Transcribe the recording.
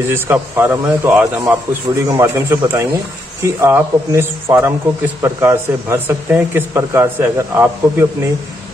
का फार्म है। तो आज हम आपको इस वीडियो के माध्यम से बताएंगे कि आप अपने इस फार्म को किस प्रकार से भर सकते हैं, किस प्रकार से अगर आपको भी अपनी